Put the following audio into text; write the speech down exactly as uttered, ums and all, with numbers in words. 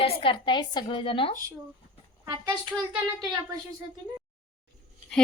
अभ्यास करताय सगळेजण. आताच ठेवता ना, तुझ्यापाशीच होती ना.